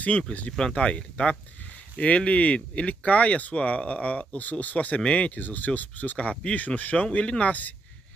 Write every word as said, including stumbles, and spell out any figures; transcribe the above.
Simples de plantar ele, tá? Ele, ele cai a sua, a, a, as suas sementes, os seus, seus carrapichos no chão e ele nasce.